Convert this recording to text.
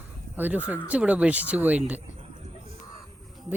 ഒരു ഫ്രിഡ്ജ് ഇവിടെ ഉപേക്ഷിച്ച് പോയിട്ടുണ്ട്. ഇത്.